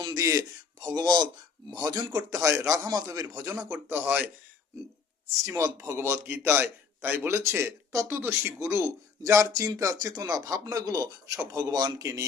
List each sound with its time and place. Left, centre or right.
0.0 s a sound: right
0.9 s speech: right
1.7 s a man's voice: right
2.9 s a man's voice: right
3.7 s speech: right
5.4 s a man's voice: right